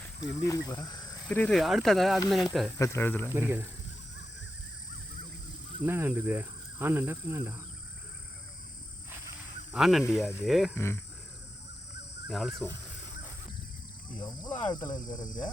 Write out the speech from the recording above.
எப்படி இருக்கு பாரு. இரு இரு, அடுத்ததா அது மாதிரி அடுத்தது. அழுத்தல அழுத்தல. மறிக்காது. என்ன நண்டு இது? ஆண் நண்டா பெண் நண்டா? ஆண் நண்டியா அது? ம். அலசுவோம். எவ்வளோ ஆழத்தில் இருக்காரு இவரு?